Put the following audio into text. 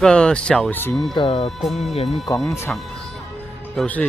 个小型的公园广场，都是。